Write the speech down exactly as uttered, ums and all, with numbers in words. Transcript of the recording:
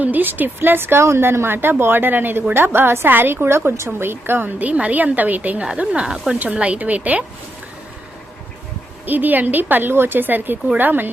ఉంది, స్టిఫ్నెస్ గా ఉందన్నమాట. బార్డర్ అనేది కూడా, శారీ కూడా కొంచెం వెయిట్ గా ఉంది. మరీ అంత వెయిట్ ఏం కాదు, కొంచెం లైట్ వెయిటే ఇది అండి. పళ్ళు వచ్చేసరికి కూడా.